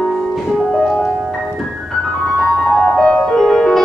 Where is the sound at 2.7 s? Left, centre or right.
Left; by 3.8 s centre.